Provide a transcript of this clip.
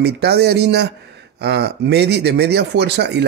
Mitad de harina de media fuerza y la